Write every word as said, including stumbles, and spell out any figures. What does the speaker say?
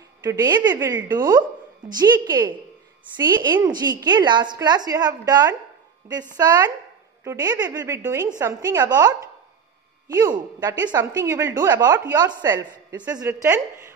Today we will do G K. See, in G K last class you have done the sun. Today we will be doing something about you. That is something you will do about yourself. This is written.